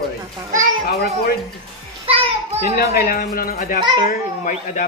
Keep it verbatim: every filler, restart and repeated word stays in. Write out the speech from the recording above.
Power cord. Yun lang, kailangan mo lang ng adapter, yung white adapter.